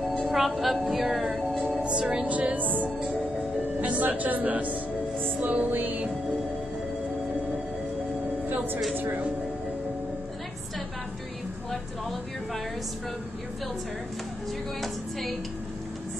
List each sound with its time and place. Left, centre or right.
0.3 s a woman's voice: centre
1.8 s a woman's voice: right
2.2 s speech: right
8.5 s a sound: right
8.9 s speech: right